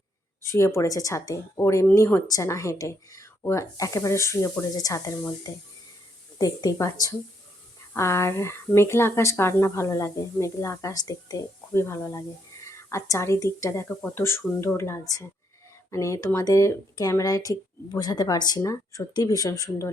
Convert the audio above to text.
শুয়ে পড়েছে ছাতে। ওর এমনি হচ্ছে না হেঁটে, ও একেবারে শুয়ে পড়েছে ছাতের মধ্যে, দেখতেই পাচ্ছ। আর মেঘলা আকাশ কার না ভালো লাগে, মেঘলা আকাশ দেখতে খুবই ভালো লাগে। আর চারিদিকটা দেখো কত সুন্দর লাগছে, মানে তোমাদের ক্যামেরায় ঠিক বোঝাতে পারছি না, সত্যি ভীষণ সুন্দর।